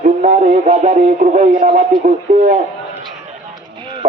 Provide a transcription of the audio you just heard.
जुन्नर 1001 रुपये इनामाची कुस्ती आहे.